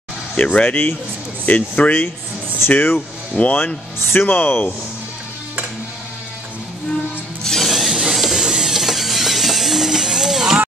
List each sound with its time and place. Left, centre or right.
0.4 s speech: left
7.4 s music: centre
7.7 s a sound: centre
8.1 s ratchet: centre